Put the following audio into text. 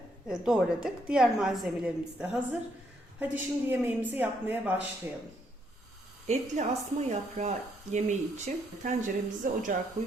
Doğradık. Diğer malzemelerimiz de hazır. Hadi şimdi yemeğimizi yapmaya başlayalım. Etli asma yaprağı yemeği için tenceremizi ocağa koyup